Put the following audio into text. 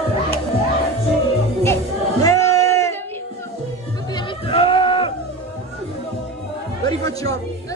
La rifacciamo.